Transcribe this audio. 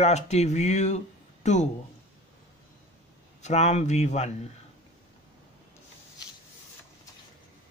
Velocity V2 from V1.